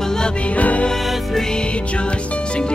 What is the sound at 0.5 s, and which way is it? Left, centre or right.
Music, left.